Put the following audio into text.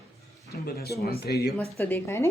બધા શાંત થઈ ગયો. મસ્ત દેખાય ને.